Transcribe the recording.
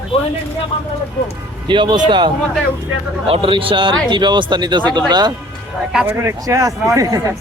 কি অবস্থা অটোরিকশার, কি ব্যবস্থা নিতেছো তোমরা?